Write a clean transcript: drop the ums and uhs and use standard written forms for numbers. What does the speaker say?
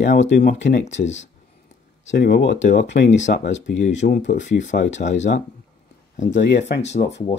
How I do my connectors. So anyway, what I do, I clean this up as per usual and put a few photos up. And yeah, thanks a lot for watching.